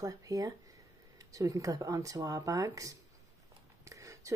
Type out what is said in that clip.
Clip here, so we can clip it onto our bags. So